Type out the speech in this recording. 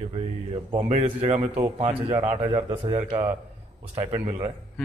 कि भाई बॉम्बे जैसी जगह में तो 5,000, 8,000, 10,000 का वो स्टाइपेंड मिल रहा है।